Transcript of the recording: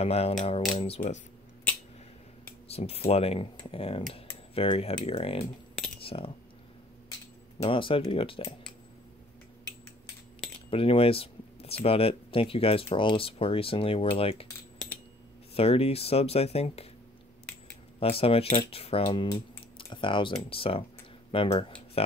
Mile an hour winds with some flooding and very heavy rain. So, no outside video today. But anyways, that's about it. Thank you guys for all the support recently. We're like 30 subs, I think. Last time I checked, from 1,000. So remember,